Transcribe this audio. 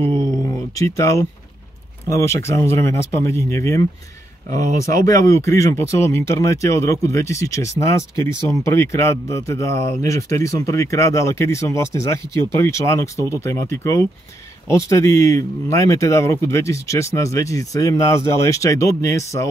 Čítal, lebo však samozrejme naspamäť ich neviem, sa objavujú krížom po celom internete od roku 2016, kedy som prvýkrát, teda nie že vtedy som prvýkrát, ale kedy som vlastne zachytil prvý článok s touto tematikou. Odvtedy, najmä teda v roku 2016, 2017, ale ešte aj dodnes sa